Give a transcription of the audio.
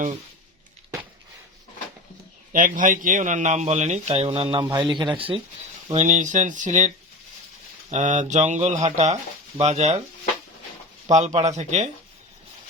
এক ভাইকে, ওনার নাম বলেনি তাই ওনার নাম ভাই লিখে রাখছি। উনি নিয়েছেন সিলেট জঙ্গলহাটা বাজার পালপাড়া থেকে।